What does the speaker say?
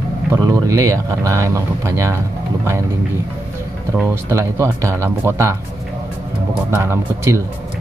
Perlu relay ya karena emang bebannya lumayan tinggi. Terus setelah itu ada lampu kota, lampu kecil.